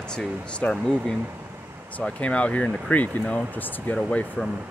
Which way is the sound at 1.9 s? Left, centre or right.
Centre.